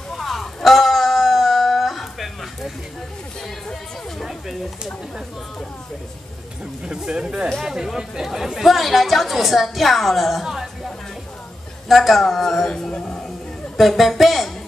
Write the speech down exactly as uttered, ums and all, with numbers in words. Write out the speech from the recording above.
呃，不然你来教主持人跳好了。那个，变变变。